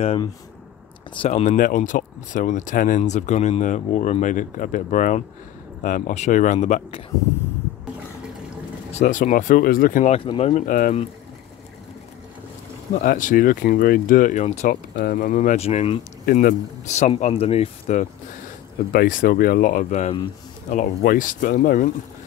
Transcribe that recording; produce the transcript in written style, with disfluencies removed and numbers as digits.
Set on the net on top, so all the tannins have gone in the water and made it a bit brown. I'll show you around the back. So that's what my filter is looking like at the moment. Not actually looking very dirty on top. I'm imagining in the sump underneath the base there'll be a lot of waste, but at the moment